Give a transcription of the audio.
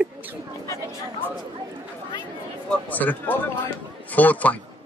Sir, 4 point.